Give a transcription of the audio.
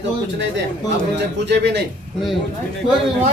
तो कुछ नहीं थे, आप उनसे पूछे भी नहीं। नहीं, कोई।